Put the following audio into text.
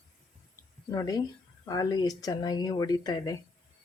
ನೋಡಿ, ಹಾಲು ಎಷ್ಟು ಚೆನ್ನಾಗಿ ಒಡಿತಾ ಇದೆ.